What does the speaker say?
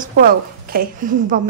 Whoa, okay.